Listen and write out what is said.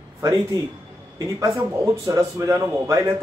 ફરીથી એની પાસે બહુ જ સરસ મજાનો મોબાઈલ હતો.